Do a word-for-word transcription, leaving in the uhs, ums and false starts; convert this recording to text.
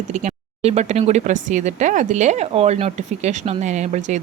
Bell ബട്ടണും കൂടി press ചെയ്തിട്ട് അതിൽ ഓൾ നോട്ടിഫിക്കേഷൻ ഒന്ന് എനേബിൾ ചെയ്ത്.